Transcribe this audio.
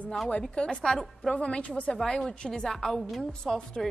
Na webcam. Mas claro, provavelmente você vai utilizar algum software.